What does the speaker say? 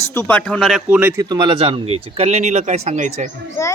वस्तू पाठवणाऱ्या कोण आहेत हे तुम्हाला जाणून घ्यायचे. कल्याणीला काय सांगायचं आहे? जर.